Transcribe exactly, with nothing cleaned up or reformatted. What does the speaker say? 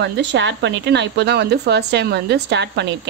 வந்து ஷேர் பண்ணிவிட்டு நான் இப்போ தான் வந்து ஃபர்ஸ்ட் டைம் வந்து ஸ்டார்ட் பண்ணியிருக்கேன்.